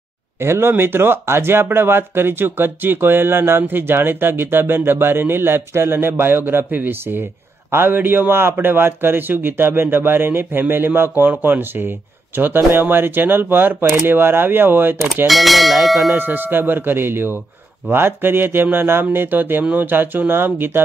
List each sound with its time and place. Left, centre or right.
0.4 s speech: right
15.2 s bell: centre
16.2 s speech: right